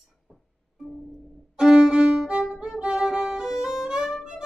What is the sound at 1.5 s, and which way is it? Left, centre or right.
Violin, centre.